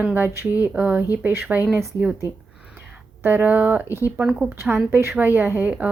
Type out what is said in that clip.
रंगाची ही पेशवाई नेसली होती. तर ही पण खूप छान पेशवाई आहे.